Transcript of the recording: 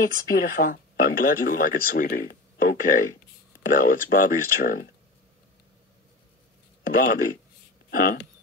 It's beautiful. I'm glad you like it, sweetie. Okay. Now it's Bobby's turn. Bobby. Huh?